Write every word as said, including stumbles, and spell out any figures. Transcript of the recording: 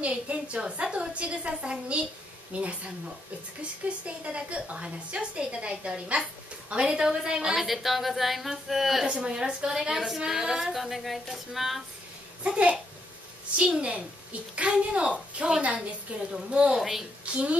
店長佐藤千草さんに皆さんを美しくしていただくお話をしていただいております。おめでとうございます。おめでとうございます。今年もよろしくお願いします。よろしくお願いいたします。さて、新年いっかいめの今日なんですけれども、はい、気に